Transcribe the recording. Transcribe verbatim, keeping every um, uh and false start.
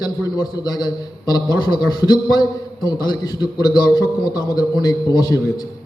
Stanford ইউনিভার্সিটির জায়গায় তারা পড়াশোনা করার সুযোগ পায় এবং তাদেরকে সুযোগ করে দেওয়ার সক্ষমতা আমাদের অনেক প্রবাসী রয়েছে।